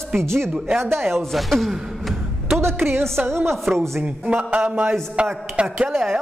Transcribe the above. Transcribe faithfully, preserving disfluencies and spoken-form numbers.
Pedido é a da Elsa. Toda criança ama Frozen. Ma, mas a, aquela é a